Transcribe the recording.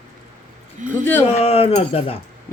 그게 시원하더라.